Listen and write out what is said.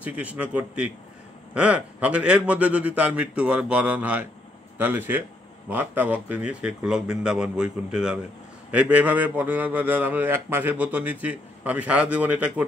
শ্রীকৃষ্ণ কর্তৃক, হ্যাঁ, সঙ্গে এর মধ্যে যদি তার মৃত্যু বরণ হয়, তাহলে সে মহাত্মা ভক্ত নিয়ে সে গোলক বৃন্দাবন বৈকুণ্ঠে যাবে। এইভাবে আমি এক মাসের ব্রত নিচ্ছি, আমি সারা জীবন এটা।